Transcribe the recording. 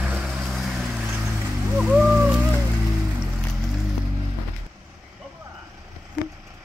Uhul! Vamos lá!